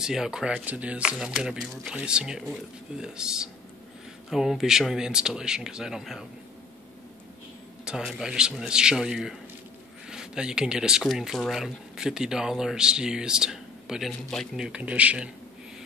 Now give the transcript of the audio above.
See how cracked it is, and I'm going to be replacing it with this. I won't be showing the installation because I don't have time, but I just want to show you that you can get a screen for around $50 used, but in like new condition.